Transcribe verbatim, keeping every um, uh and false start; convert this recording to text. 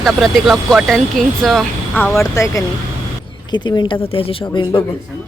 आता प्रत्येकला कॉटन किंगचं आवडतंय का नाही? किती मिनिटात होते याची शॉपिंग बघू.